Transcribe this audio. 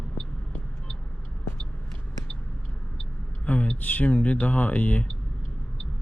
Evet, şimdi daha iyi.